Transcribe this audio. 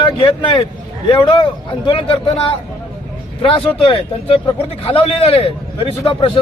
घेत नाहीत. एवढं आंदोलन करताना त्रास होतोय, त्यांचं प्रकृती खालावली झाले, तरी सुद्धा प्रशासन.